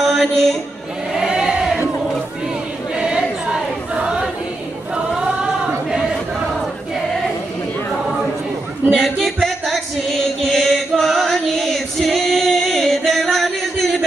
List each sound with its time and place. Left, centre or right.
0.0 s a man's voice: centre
1.1 s choir: centre
3.9 s choir: centre
8.9 s music: centre
10.4 s choir: centre